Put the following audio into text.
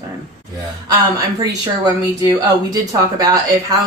Yeah. I'm pretty sure when we do, we did talk about if how